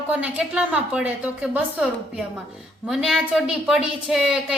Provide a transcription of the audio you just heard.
લોકોને કેટલામાં પડે? તો કે 200 રૂપિયામાં. મને આ ચડ્ડી પડી છે.